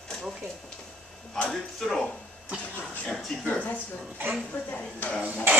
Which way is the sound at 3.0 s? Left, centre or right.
Left.